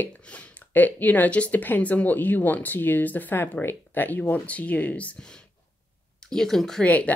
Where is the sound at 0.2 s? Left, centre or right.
Left.